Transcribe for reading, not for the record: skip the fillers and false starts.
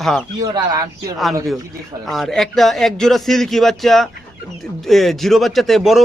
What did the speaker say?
হ্যাঁ। পিওর আর আনপিওর। আনপিওর। আর এক জোড়া সিল্কি বাচ্চা জিরো বাচ্চাতে বড়।